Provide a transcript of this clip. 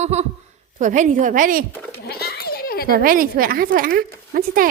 ถ้วยไผนี่ ถ้วยไผนี่ ถ้วยไผนี่ ถ้วยอา ถ้วยอา มันสิแต